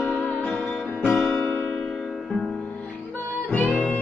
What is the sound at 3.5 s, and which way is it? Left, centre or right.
Music, left.